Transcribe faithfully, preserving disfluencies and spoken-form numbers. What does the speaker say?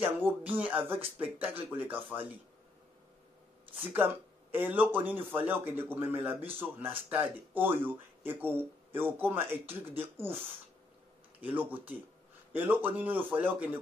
Yango bien avec spectacle koleka Fally. Sika eloko nini Fally akokende komemela biso na stade oyo ekokoma un truc de ouf? Eloko te. Eloko nini oyo Fally akokende?